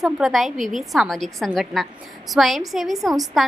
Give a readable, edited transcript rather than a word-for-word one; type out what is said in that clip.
संप्रदाय, विविध सामाजिक संघटना, स्वयंसेवी संस्था.